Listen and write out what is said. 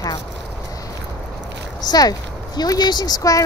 out. So if you're using square